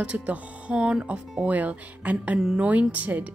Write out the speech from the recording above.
Took the horn of oil and anointed